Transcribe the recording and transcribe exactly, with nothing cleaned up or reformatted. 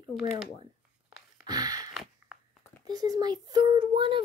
A rare one. Ah, this is my third one of